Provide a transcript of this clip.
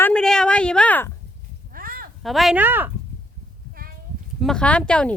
ไม่ได้เอาไว้อยู่บ่ เอาไว้เนาะ มะขามเจ้านี่